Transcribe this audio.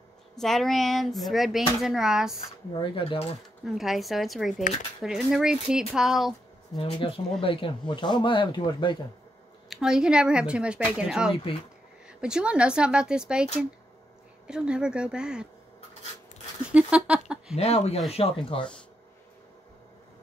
Zatarain's, red beans and rice. You already got that one. Okay, so it's a repeat. Put it in the repeat pile. And then we got some more bacon, which I don't mind having too much bacon. Oh, you can never have too much bacon. It's a repeat. But you want to know something about this bacon? It'll never go bad. Now we got a shopping cart.